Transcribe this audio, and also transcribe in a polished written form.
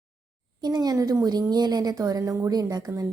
പിന്നെ ഞാനൊരു മുരിങ്ങയിലേന്റെ തോരനും കൂടി ഉണ്ടാക്കുന്നുണ്ട്.